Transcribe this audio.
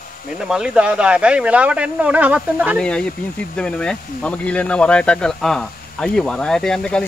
මෙන්න මල්ලි 10,000. හැබැයි වෙලාවට එන්න ඕනේ, හවස් වෙන්න කලින්. අනේ අයියේ පින් සිද්ධ වෙනව ඈ. මම ගිහිල්ලා එන්නම් වරායටක් ගාලා. ආ අයියේ වරායට යන්න කලින්.